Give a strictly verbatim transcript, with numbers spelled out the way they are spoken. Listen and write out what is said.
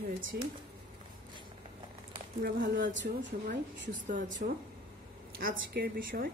হয়েছি। তোমরা ভালো আছো, সবাই সুস্থ আছো। আজকের বিষয়।